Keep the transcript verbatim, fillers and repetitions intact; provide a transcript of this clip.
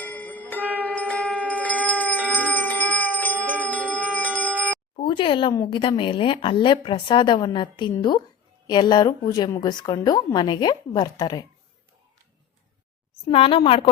ಪೂಜೆ ಎಲ್ಲ ಮುಗಿದ ಮೇಲೆ ಅಲ್ಲೇ ಪ್ರಸಾದವನ್ನು ತಿಂದು ಎಲ್ಲರೂ ಪೂಜೆ ಮುಗಿಸ್ಕೊಂಡು ಮನೆಗೆ ಬರ್ತಾರೆ. ಸ್ನಾನ ಮಾಡ್ಕೊಂಡು.